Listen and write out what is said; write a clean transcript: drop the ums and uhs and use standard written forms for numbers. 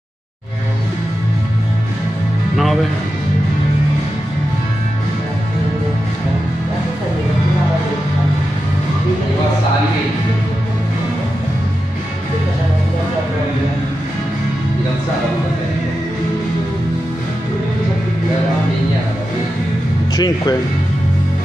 9. 5.